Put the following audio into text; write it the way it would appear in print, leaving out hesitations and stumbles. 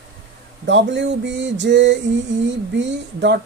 wbjeeb.